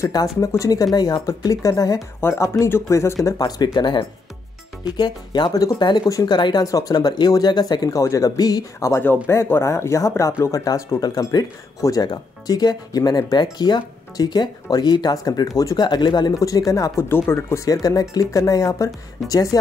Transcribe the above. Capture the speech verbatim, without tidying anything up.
Task में कुछ नहीं करना है, यहाँ पर क्लिक करना है और अपनी जो क्वेश्चन के अंदर पार्टिसिपेट करना है, ठीक है। यहाँ पर देखो पहले क्वेश्चन का right answer option number A हो जाएगा, सेकंड का हो जाएगा बी। अब आ जाओ बैक और यहाँ पर आप लोगों का task total complete हो जाएगा, ठीक है। ये मैंने बैक किया, ठीक है, और ये टास्क कंप्लीट हो चुका है। अगले वाले में कुछ नहीं करना, आपको दो प्रोडक्ट को शेयर करना है, क्लिक करना है यहाँ पर। जैसे।